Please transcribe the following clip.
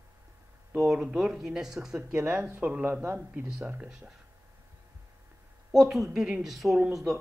Doğrudur. Yine sık sık gelen sorulardan birisi arkadaşlar. 31. Sorumuzda.